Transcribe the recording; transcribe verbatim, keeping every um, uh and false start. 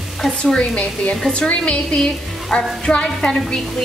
Kasuri methi. And kasuri methi are dried fenugreek leaves.